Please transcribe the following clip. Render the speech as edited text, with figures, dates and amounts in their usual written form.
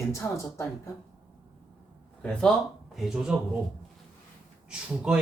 괜찮아졌다니까. 그래서 대조적으로 주거의